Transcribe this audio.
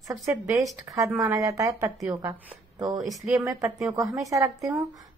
सबसे बेस्ट खाद माना जाता है पत्तियों का, तो इसलिए मैं पत्तियों को हमेशा रखती हूँ।